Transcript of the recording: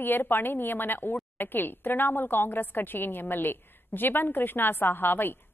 பணி நியமன ஊழல் வழக்கில் திரிணாமுல் காங்கிரஸ் கட்சியின் எம்எல்ஏ ஜிபன் கிருஷ்ணா சாஹாவை.